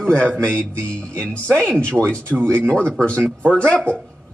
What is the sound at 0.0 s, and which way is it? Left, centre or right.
Speech, centre.